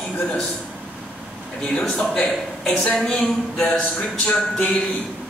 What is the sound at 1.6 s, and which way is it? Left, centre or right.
Speech, centre.